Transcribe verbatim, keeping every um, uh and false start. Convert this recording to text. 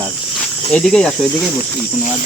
এদিকেই আসো, এদিকেই বসি কোনো।